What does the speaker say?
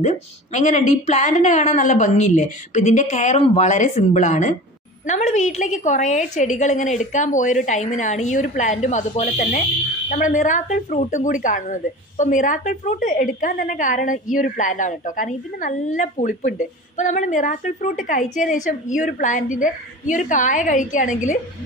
എങ്ങനെയുണ്ട് ഈ പ്ലാന്റിനെ കാണാൻ? നല്ല ഭംഗിയില്ലേ? അപ്പം ഇതിന്റെ കെയറും വളരെ സിമ്പിളാണ്. നമ്മൾ വീട്ടിലേക്ക് കുറേ ചെടികൾ ഇങ്ങനെ എടുക്കാൻ പോയൊരു ടൈമിനാണ് ഈ ഒരു പ്ലാന്റും അതുപോലെ തന്നെ നമ്മുടെ മിറാക്കിൾ ഫ്രൂട്ടും കൂടി കാണുന്നത്. അപ്പോൾ മിറാക്കിൾ ഫ്രൂട്ട് എടുക്കാൻ തന്നെ കാരണം ഈ ഒരു പ്ലാന്റാണ് കേട്ടോ. കാരണം ഇതിന് നല്ല പുളിപ്പുണ്ട്. അപ്പോൾ നമ്മൾ മിറാക്കിൾ ഫ്രൂട്ട് കഴിച്ചതിന് ശേഷം ഈ ഒരു പ്ലാന്റിന്റെ ഈ ഒരു കായ കഴിക്കുകയാണെങ്കിൽ